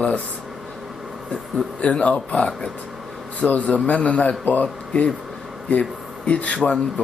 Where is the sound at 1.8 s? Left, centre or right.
Left.